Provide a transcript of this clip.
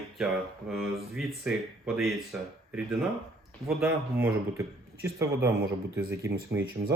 Миття. Звідси подається рідина, вода, може бути чиста вода, може бути з якимось миючим засобом.